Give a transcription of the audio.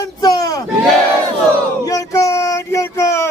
येळकोट येळकोट.